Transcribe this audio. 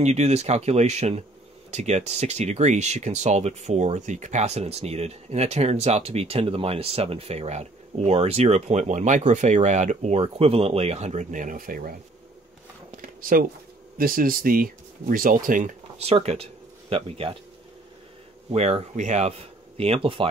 When you do this calculation to get 60 degrees, you can solve it for the capacitance needed, and that turns out to be 10 to the minus 7 farad, or 0.1 microfarad, or equivalently 100 nanofarad. So this is the resulting circuit that we get, where we have the amplifier.